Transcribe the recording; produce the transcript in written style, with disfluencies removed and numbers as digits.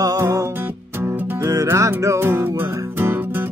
All that I know.